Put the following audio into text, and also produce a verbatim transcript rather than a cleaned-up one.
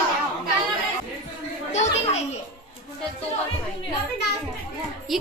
दो दिन देंगे।